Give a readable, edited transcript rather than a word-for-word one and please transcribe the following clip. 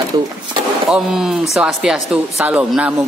Om Swastiastu, Salam, Namo.